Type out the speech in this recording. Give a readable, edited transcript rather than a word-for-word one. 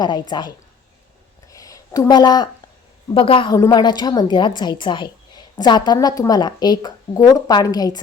करायचं आहे. तुम्हाला बघा हनुमानाच्या मंदिरात जायचं आहे. जाताना तुम्हाला एक गोड पान घ्यायचं.